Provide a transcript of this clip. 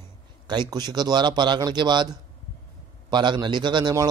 कायिक कोशिका द्वारा परागण के बाद पराग नलिका का निर्माण।